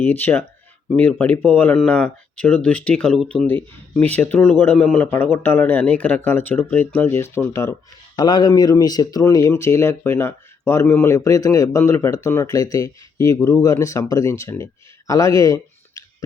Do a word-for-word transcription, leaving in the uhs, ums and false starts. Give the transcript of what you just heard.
ఈర్ష్య, మీరు పడిపోవాలన్న చెడు దృష్టి కలుగుతుంది. మీ శత్రువులు కూడా మిమ్మల్ని పడగొట్టాలని అనేక రకాల చెడు ప్రయత్నాలు చేస్తూ ఉంటారు. అలాగే మీరు మీ శత్రువుల్ని ఏం చేయలేకపోయినా వారు మిమ్మల్ని విపరీతంగా ఇబ్బందులు పెడుతున్నట్లయితే ఈ గురువు గారిని సంప్రదించండి. అలాగే.